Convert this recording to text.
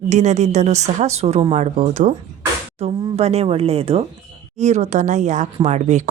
ದಿನದಿಂದನೂ ಸಹ ಶುರು ಮಾಡ್ಬೋದು. ತುಂಬಾ ಒಳ್ಳೆಯದು. ಈ ವ್ರತನ ಯಾಕೆ ಮಾಡಬೇಕು?